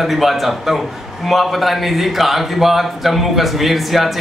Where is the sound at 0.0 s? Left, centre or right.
Centre.